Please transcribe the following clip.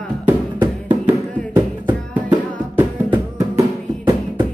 अमर कर जाया करो मेरी।